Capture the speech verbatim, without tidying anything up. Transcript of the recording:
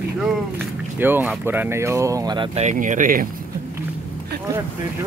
Yo. Yo ngapurane yo ora teh ngirim.